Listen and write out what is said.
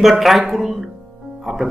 এবার ট্রাই করুন, আপনার।